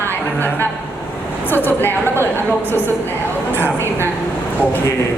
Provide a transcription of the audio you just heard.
มันเหมือนแบบสุดๆแล้วระเบิดอารมณ์สุดๆแล้วก็คือซีนนั้น โอเค